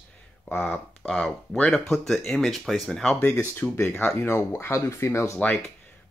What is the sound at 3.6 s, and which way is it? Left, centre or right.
Speech, centre.